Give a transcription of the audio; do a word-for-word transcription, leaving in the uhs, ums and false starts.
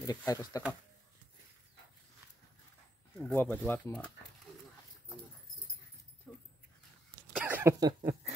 Rek phai pasta ka. Bua ba duat ma.